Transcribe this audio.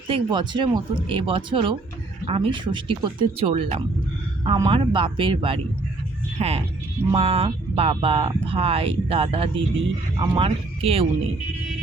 প্রত্যেক বছরের মতন এবছরও আমি ষষ্ঠী করতে চললাম আমার বাপের বাড়ি। হ্যাঁ, মা, বাবা, ভাই, দাদা, দিদি আমার কেউ নেই।